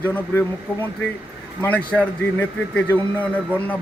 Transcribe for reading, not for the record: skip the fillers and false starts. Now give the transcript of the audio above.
জনপ্রিয় মুখ্যমন্ত্রী মানিক সাহার যে নেতৃত্বে যে উন্নয়নের বন্যা।